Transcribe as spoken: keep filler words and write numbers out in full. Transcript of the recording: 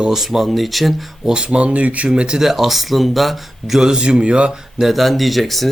Osmanlı için. Osmanlı hükümeti de aslında göz yumuyor. Neden diyeceksiniz?